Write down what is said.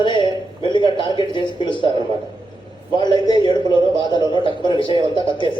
మెల్లిగా టార్గెట్ చేసి పిలుస్తారనమాట. వాళ్ళైతే ఏడుపులోనో బాధలోనో టక్కుమని విషయం అంతా కక్కేస్తారు.